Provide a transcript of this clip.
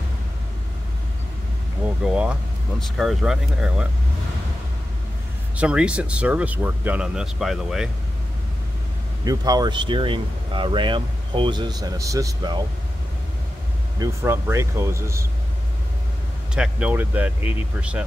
Will go off once the car is running. There it went. Some recent service work done on this, by the way. New power steering ram, hoses, and assist valve. New front brake hoses. Tech noted that 80%